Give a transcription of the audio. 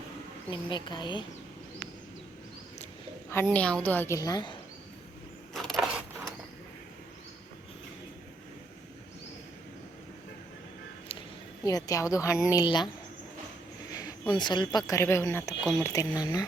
ನಿಂಬೆಕಾಯಿ ಹಣ್ಣು ಯಾವುದೂ ಆಗಿಲ್ಲ. ಇವತ್ತು ಯಾವುದು ಹಣ್ಣಿಲ್ಲ. ಒಂದು ಸ್ವಲ್ಪ ಕರಿಬೇವನ್ನ ತಕ್ಕೊಂಬಿಡ್ತೀನಿ ನಾನು.